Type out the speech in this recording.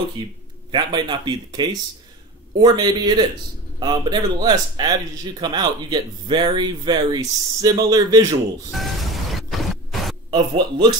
Loki, that might not be the case, or maybe it is. But nevertheless, as you come out, you get very, very similar visuals of what looks